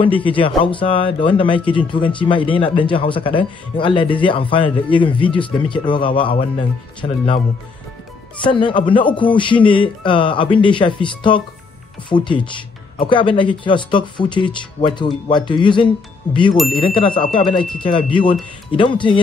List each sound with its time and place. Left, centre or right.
0.4 s speech: centre